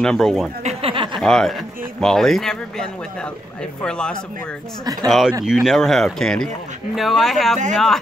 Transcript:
Number one. All right, Molly. I've never been without, for loss of words. Oh, you never have, Candy. No, I have not.